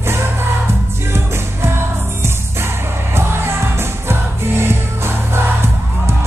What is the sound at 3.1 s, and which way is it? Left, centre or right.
Music, right.